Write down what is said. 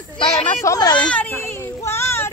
Para más sombra, ¿ve?